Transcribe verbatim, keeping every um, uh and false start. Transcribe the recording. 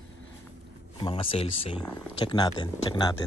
Mga sale sale. Check natin, check natin.